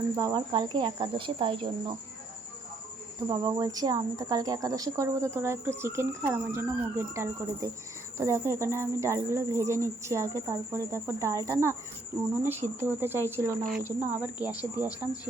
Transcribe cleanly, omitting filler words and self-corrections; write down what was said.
বাবার কালকে একাদশী, তাই জন্য। তো বাবা বলছে আমি তো কালকে একাদশী করবো, তো তোরা একটু চিকেন খা আর আমার জন্য মুগের ডাল করে দে। তো দেখো এখানে আমি ডালগুলো ভেজে নিচ্ছি আগে, তারপরে দেখো ডালটা না উনুনে সিদ্ধ হতে চাইছিল না, ওই জন্য আবার গ্যাসে দিয়ে আসলাম।